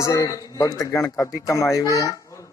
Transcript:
से भक्तगण काफी कम आए हुए हैं।